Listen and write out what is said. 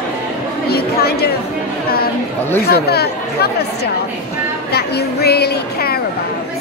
You kind of cover stuff that you really care about.